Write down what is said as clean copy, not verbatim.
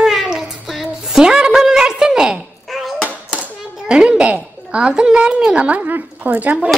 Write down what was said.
Siyah arabamı versene. Önünde. Aldın vermiyorsun ama. Heh, koyacağım buraya.